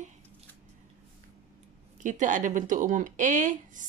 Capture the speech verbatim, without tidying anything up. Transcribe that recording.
Kita ada bentuk umum A.